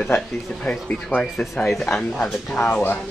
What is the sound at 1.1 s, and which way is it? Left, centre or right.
Speech, left.